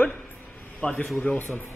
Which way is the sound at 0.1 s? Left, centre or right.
Left.